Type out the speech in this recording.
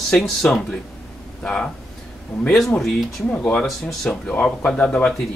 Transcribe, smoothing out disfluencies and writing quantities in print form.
Sem sample, tá? O mesmo ritmo, agora sem o sample. Ó a qualidade da bateria.